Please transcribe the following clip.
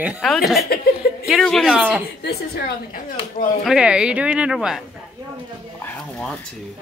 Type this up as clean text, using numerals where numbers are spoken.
I would just get her one. This is her on the couch. Okay, are you doing it or what? I don't want to.